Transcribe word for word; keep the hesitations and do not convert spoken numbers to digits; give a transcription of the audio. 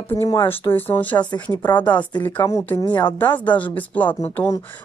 Понимаю, что если он сейчас их не продаст или кому-то не отдаст даже бесплатно, то он